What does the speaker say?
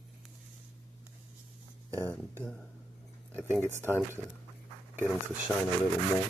And I think it's time to get them to shine a little more.